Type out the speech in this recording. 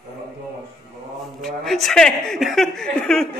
Sik.